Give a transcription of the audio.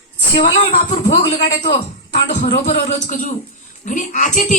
सेवालाल बापूर भोग लगाडे तो तांडो हरो भरो रच कजू। घणी आचेती।